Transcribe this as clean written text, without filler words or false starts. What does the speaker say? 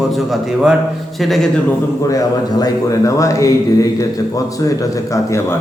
কচ্ছ কাথিয়াবাট, সেটাকে যে নতুন করে আবার ঝালাই করে নেওয়া। এই যে এইটা হচ্ছে কচ্ছ, এটা হচ্ছে কাথিয়াবাট।